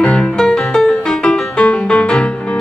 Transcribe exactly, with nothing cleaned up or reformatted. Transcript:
(no speech)